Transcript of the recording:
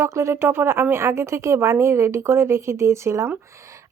চকলেটের টপার আমি আগে থেকে বানিয়ে রেডি করে রেখে দিয়েছিলাম।